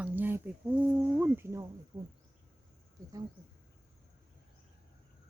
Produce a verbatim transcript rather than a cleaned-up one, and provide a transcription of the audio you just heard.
ใหญ่ไปพูนพี่น้องไปพูน ไปทางพูน